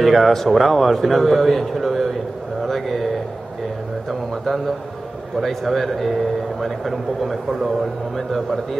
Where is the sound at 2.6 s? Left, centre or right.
Centre.